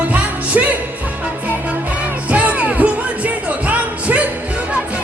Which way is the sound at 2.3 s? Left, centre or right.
Right.